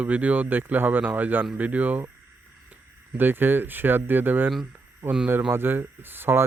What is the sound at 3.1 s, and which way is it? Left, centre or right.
Speech, right.